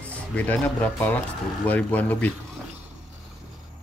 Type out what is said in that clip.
Bedanya berapa lux tuh? 2000-an lebih.